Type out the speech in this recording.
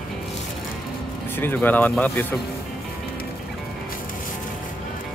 Di sini juga rawan banget Dishub.